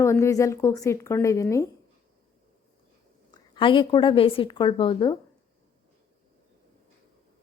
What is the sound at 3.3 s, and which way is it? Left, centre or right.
A woman's voice, centre.